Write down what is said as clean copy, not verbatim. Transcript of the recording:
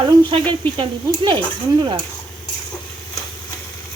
পালং শাকের পিটালি, বুঝলে বন্ধুরা?